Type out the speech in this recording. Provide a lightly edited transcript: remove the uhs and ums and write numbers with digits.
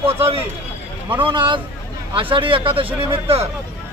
पोचावी म्हणून आज आषाढी एकादशी निमित्त.